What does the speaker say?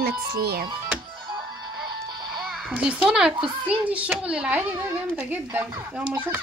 Sleeve. دي صنعت في الصين، دي الشغل العالي ده جامدة جدا. لو ما شفت.